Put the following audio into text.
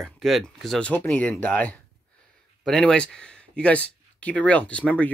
Good, because I was hoping he didn't die. But anyways, you guys keep it real. Just remember,